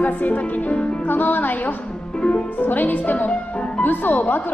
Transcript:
しい時に構わないよ。それにしても嘘を暴露。